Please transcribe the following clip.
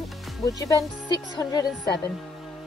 WoodUbend 607.